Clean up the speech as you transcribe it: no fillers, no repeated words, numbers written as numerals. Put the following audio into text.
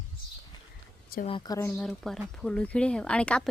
જો આ કરણ મારું ઉપર આ ફૂલ ઉઘડે આને કાપે.